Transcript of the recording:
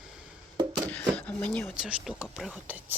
А мені оця штука пригодиться.